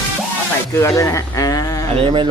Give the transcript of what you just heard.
ใส่เกลือด้วยนะฮะ อันนี้ไม่